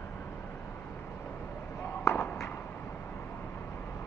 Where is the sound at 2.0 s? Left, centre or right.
Left.